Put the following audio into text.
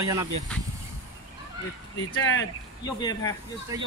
一下那边，你在右边拍，在右。